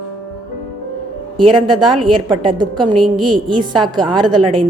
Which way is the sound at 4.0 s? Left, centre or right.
Centre.